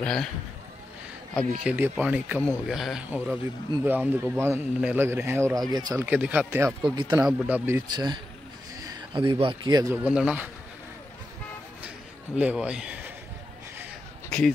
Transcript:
है। अभी के लिए पानी कम हो गया है और अभी बांध को बांधने लग रहे हैं और आगे चल के दिखाते हैं आपको कितना बड़ा ब्रिज है। अभी बाकी है जो बंधना। ले भाई।